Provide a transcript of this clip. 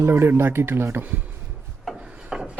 ഇവിടെ ഉണ്ടാക്കിയിട്ടുള്ളത് കേട്ടോ.